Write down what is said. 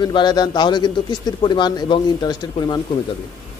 বাড়িয়ে দেন তাহলে কিন্তু কিস্তির পরিমাণ এবং ইন্টারেস্টের পরিমাণ কমে যাবে।